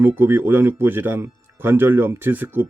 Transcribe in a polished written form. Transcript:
이목구비, 오장육부 질환, 관절염, 디스크,